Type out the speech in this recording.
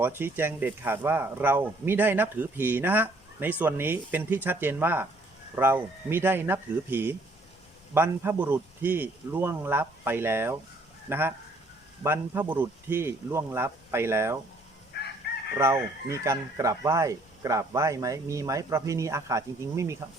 อชี้แจงเด็ดขาดว่าเรามิได้นับถือผีนะฮะ ในส่วนนี้เป็นที่ชัดเจนว่าเรามิได้นับถือผี บรรพบุรุษที่ล่วงลับไปแล้วนะฮะ บรรพบุรุษที่ล่วงลับไปแล้ว เรามีการกราบไหว้ไหมมีไหมประเพณีอาข่าจริง ๆ ไม่มีครับ